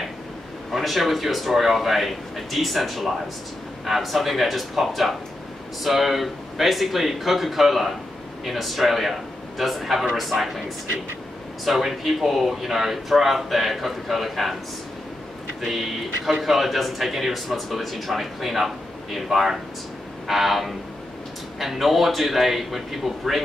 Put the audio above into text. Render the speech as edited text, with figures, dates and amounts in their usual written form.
I want to share with you a story of a decentralized, something that just popped up. So basically, Coca-Cola in Australia doesn't have a recycling scheme. So when people throw out their Coca-Cola cans, the Coca-Cola doesn't take any responsibility in trying to clean up the environment. And nor do they, when people bring